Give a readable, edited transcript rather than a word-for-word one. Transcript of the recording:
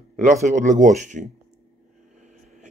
Laser odległości.